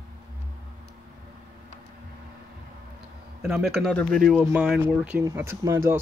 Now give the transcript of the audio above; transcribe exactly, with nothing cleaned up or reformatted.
And I'll make another video of mine working. I took mine out.